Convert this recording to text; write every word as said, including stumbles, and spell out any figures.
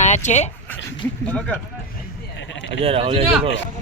છે. અજય રાહુલ થોડો.